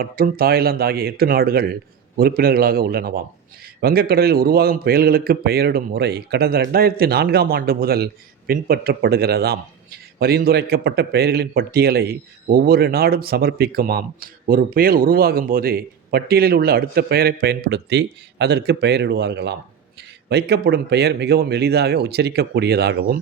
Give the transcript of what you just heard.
மற்றும் தாய்லாந்து ஆகிய 8 நாடுகள் உறுப்பினர்களாக உள்ளனவாம். வங்கக்கடலில் உருவாகும் புயல்களுக்கு பெயரிடும் முறை கடந்த 2004ஆம் ஆண்டு முதல் பின்பற்றப்படுகிறதாம். பரிந்துரைக்கப்பட்ட பெயர்களின் பட்டியலை ஒவ்வொரு நாடும் சமர்ப்பிக்குமாம். ஒரு புயல் உருவாகும் போது பட்டியலில் உள்ள அடுத்த பெயரை பயன்படுத்தி அதற்கு பெயரிடுவார்களாம். வைக்கப்படும் பெயர் மிகவும் எளிதாக உச்சரிக்கக்கூடியதாகவும்.